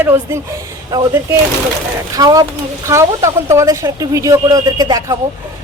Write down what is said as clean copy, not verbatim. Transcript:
রোজ দিন ওদেরকে খাওয়াবো, তখন তোমাদের সঙ্গে একটু ভিডিও করে ওদেরকে দেখাবো।